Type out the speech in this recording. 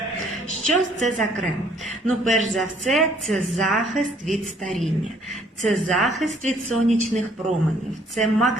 Що це за крем? Ну, перш за все, це захист від старіння, це захист від сонячних променів, це